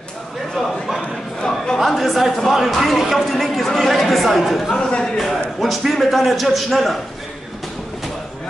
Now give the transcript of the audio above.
Andere Seite, Mario, geh nicht auf die linke, geh rechte Seite. Und spiel mit deiner Jab schneller.